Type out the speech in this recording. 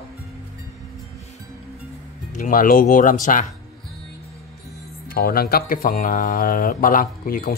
Nhưng mà logo Ramsa họ nâng cấp cái phần ba lăng cũng như công.